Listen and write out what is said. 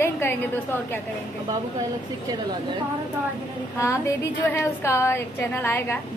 कहेंगे दोस्तों, और क्या कहेंगे। बाबू का अलग से एक चैनल आ जाए। हाँ, बेबी जो है उसका एक चैनल आएगा।